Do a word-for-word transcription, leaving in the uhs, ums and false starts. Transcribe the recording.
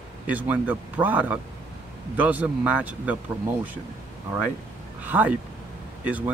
Is when the product doesn't match the promotion, all right? Hype is when